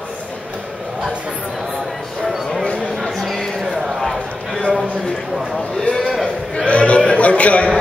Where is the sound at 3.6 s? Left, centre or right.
Centre.